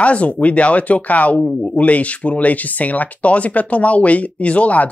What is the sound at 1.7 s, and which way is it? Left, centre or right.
Speech, left.